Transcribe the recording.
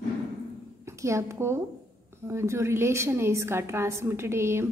कि आपको जो रिलेशन है इसका ट्रांसमिटेड AM।